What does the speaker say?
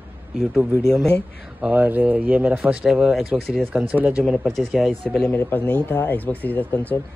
YouTube video में। और ये मेरा first ever Xbox series console है जो मैंने परचेज़ किया है। इससे पहले मेरे पास नहीं था Xbox series console.